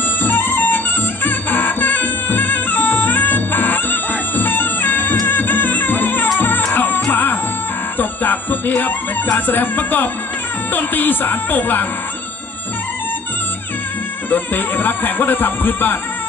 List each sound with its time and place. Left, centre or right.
0.2 s music: left
14.3 s music: left